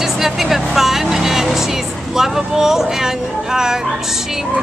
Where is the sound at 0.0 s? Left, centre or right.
Centre.